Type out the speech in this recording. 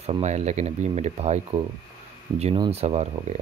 फरमाया, अल्लाह के नबी, मेरे भाई को जुनून सवार हो गया।